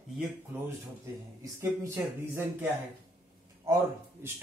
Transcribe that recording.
ये क्लोज्ड होते हैं। इसके पीछे रीजन क्या है और